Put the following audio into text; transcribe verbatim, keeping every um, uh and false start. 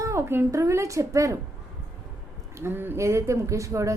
ఒక ఇంటర్వ్యూలో చెప్పారు, ఏదైతే ముఖేష్ గౌడ.